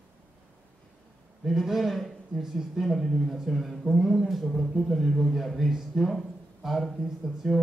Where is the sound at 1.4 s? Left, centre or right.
Centre.